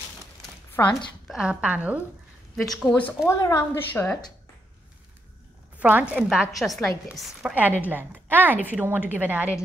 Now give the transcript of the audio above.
Front panel, which goes all around the shirt, front and back, just like this for added length. And if you don't want to give an added